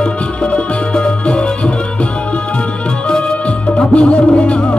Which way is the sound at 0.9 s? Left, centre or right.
Left.